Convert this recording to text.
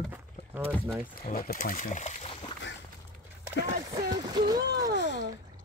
Oh, that's nice. I like the plankton. That's so cool.